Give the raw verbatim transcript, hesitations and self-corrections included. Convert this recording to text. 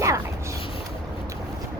Vardır.